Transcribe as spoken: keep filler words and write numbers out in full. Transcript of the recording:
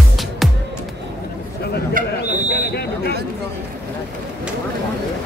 يلا رجاله، يلا رجاله، جامد جامد.